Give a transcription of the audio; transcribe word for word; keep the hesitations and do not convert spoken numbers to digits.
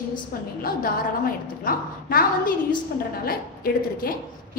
Use பண்ணுவீங்களோ தாராளமாக எடுத்துக்கலாம். நான் வந்து இது யூஸ் பண்ணுறதுனால எடுத்திருக்கேன்.